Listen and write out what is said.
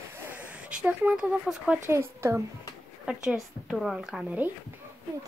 Și de acum atât a fost cu acest tur al camerei.